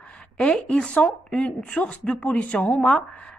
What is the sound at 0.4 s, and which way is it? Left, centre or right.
A woman's voice, centre.